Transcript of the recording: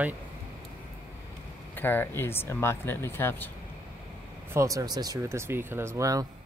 Car is immaculately kept. Full service history with this vehicle as well.